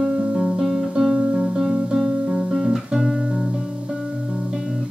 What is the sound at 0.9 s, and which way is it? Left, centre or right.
Music, centre.